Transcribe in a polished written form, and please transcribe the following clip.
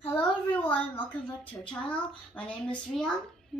Hello everyone, welcome back to our channel. My name is Rian.